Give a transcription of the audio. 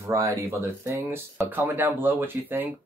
Variety of other things. Comment down below what you think.